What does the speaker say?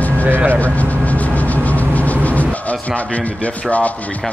Whatever. Us not doing the diff drop, and we kind